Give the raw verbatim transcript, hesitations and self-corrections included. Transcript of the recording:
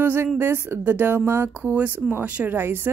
Using this, the Derma Co's moisturizer.